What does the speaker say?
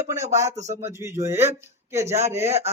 પણ એ વાત સમજવી જોઈએ કે જ્યારે.